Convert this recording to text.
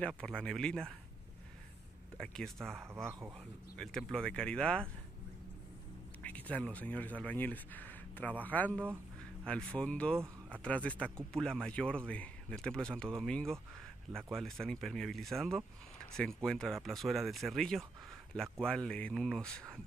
Por la neblina. Aquí está abajo el Templo de Caridad. Aquí están los señores albañiles trabajando. Al fondo, atrás de esta cúpula mayor del Templo de Santo Domingo, la cual están impermeabilizando, se encuentra la plazuela del Cerrillo, la cual en unos